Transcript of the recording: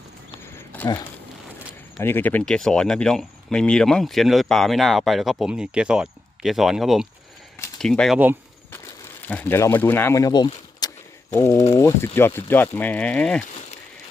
อ่ะ อันนี้ก็จะเป็นเกสรนะพี่น้องไม่มีหรอกมั้งเสียนเลยป่าไม่น่าเอาไปแล้วครับผมนี่เกสรเกสรครับผม ทิ้งไปครับผม อ่ะเดี๋ยวเรามาดูน้ำกันครับผม โอ้สุดยอดสุดยอดแหม